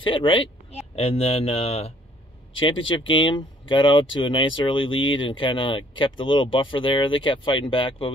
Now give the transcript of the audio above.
Hit, right? Yeah. And then championship game, got out to a nice early lead and kind of kept a little buffer there. They kept fighting back, but